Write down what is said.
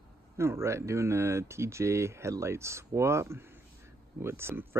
Alright, doing a TJ headlight swap with some fresh.